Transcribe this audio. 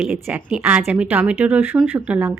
চাটনি। আজ আমি টমেটো, রসুন, শুকনো লঙ্কা।